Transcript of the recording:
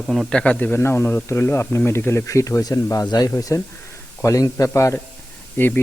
কোনো টাকা দেবেন না, অনুরোধ রইল। আপনি মেডিকেলে ফিট হয়েছেন বা যাই হয়েছেন, calling paper AB।